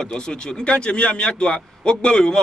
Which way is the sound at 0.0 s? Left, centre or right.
Centre.